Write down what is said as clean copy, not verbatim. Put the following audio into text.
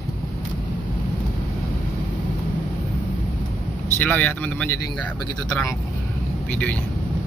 Silau ya teman-teman, jadi nggak begitu terang videonya.